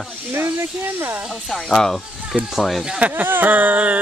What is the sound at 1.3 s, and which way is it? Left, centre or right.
Speech, centre.